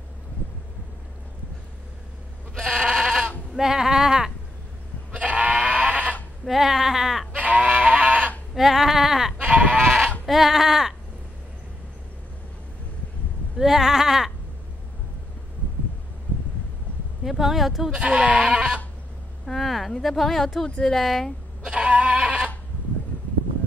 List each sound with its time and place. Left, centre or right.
2.6 s goat: centre
5.1 s goat: right
6.4 s speech: centre
7.3 s goat: right
8.5 s a sound: centre
9.4 s sheep: right
10.2 s speech: centre
13.6 s speech: centre
17.2 s speech: centre
17.9 s goat: right
19.4 s speech: centre
21.6 s goat: right